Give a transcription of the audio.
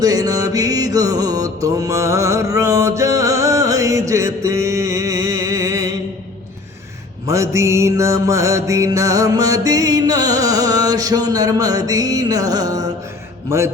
নবী গো তোমার রোজায় যেতে। মদিনা মদিনা মদিনা, সোনার মদিনা।